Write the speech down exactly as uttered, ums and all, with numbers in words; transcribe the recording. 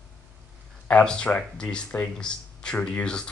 Abstract these things through the use of